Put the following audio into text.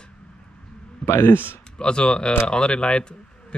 Beides. Also andere Leute.